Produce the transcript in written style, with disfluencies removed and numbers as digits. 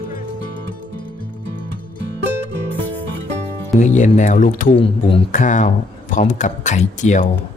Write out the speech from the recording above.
มื้อเย็นแนวลูกทุ่งหุงข้าว พร้อมกับไข่เจียว